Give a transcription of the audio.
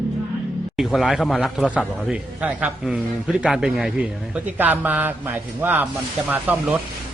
มีคนร้ายเข้ามาลักโทรศัพท์เหรอครับพี่ ใช่ครับ พฤติการเป็นไงพี่ พฤติการมาหมายถึงว่ามันจะมาซ่อมรถ